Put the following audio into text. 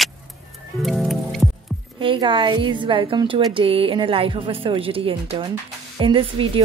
Hey guys, welcome to a day in a life of a surgery intern. In this video,